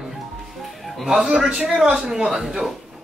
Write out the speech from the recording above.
가수를 취미로 하시는 건 아니죠?